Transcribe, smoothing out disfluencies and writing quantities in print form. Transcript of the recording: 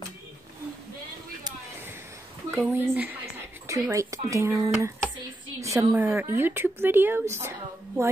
Going to write down some more YouTube videos.